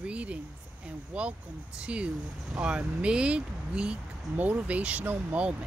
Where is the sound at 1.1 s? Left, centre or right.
Right.